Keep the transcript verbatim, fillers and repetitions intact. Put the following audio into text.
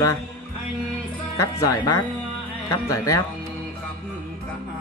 Cắt giải bát, cắt giải tép.